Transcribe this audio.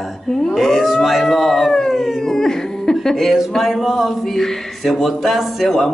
Is my love, is my love. Se eu botar seu amor.